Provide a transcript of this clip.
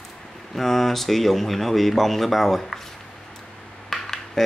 Nó sử dụng thì nó bị bong cái bao rồi.